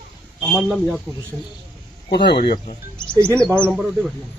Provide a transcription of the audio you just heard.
আমার নাম ইয়াকুব হোসেন। কোথায় বাড়ি আপনার? এইখানে 12 নম্বর রোডে বাড়ি আমার।